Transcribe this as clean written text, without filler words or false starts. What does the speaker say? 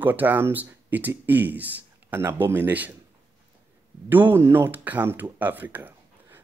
Terms, it is an abomination. Do not come to Africa.